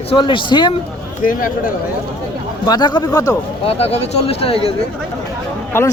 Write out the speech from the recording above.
40। সিম? Same 100 টাকা ভাইয়া। বাঁধাকপি কত? পাতাকপি 40 টাকা কেজি। পালং।